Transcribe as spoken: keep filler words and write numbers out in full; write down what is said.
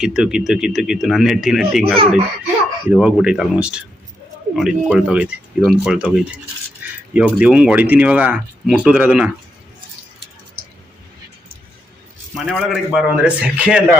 ಕಿತ್ತು ಕಿತ್ತು ಕಿತ್ತು ಕಿತ್ತು ನಾನು ನೆಟ್ಟಿ ನೆಟ್ಟಿ ಹಿಂಗೆ ಆಗ್ಬಿಟ್ಟೈತೆ. ಇದು ಹೋಗ್ಬಿಟ್ಟೈತೆ ಆಲ್ಮೋಸ್ಟ್. ನೋಡಿ, ಇದು ಕೊಳ್ತೋಗೈತಿ, ಇದೊಂದು ಕೊಳ್ತೋಗೈತಿ. ಇವಾಗ ದೇವಂಗೆ ಹೊಡಿತೀನಿ ಇವಾಗ ಮುಟ್ಟಿದ್ರೆ ಅದನ್ನು. ಮನೆ ಒಳಗಡೆಗೆ ಬಾರೋ ಅಂದರೆ ಸೆಕೆ ಅಂತ.